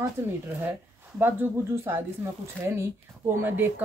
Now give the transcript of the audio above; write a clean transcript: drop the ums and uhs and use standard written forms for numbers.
5 metre है। बाजू बुजू शायद इसमें कुछ है नहीं, वो मैं देख।